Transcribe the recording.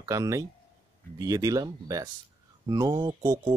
দরকার নেই, দিয়ে দিলাম, ব্যাস। No cocoa.